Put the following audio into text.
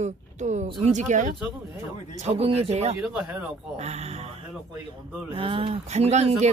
또 움직여요? 적응해요. 적응이 돼요? 막 이런 거 해놓고 해놓고 이게 온도를 해서 관광객.